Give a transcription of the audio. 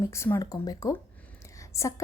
Mix ಮಾಡ್ಕೊಬೇಕು. ಸಕ್ಕರೆ.